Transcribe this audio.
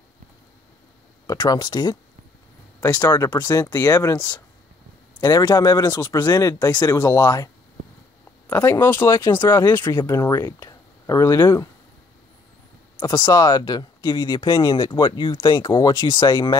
But Trump's did. They started to present the evidence, and every time evidence was presented, they said it was a lie. I think most elections throughout history have been rigged. I really do. A facade to give you the opinion that what you think or what you say matters.